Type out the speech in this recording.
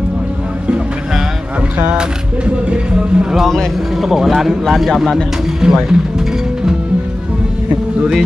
ขอบคุณครับ ขอบคุณครับ ลองเลย เขาบอกว่าร้านยำร้านเนี้ยอร่อย ดูดิ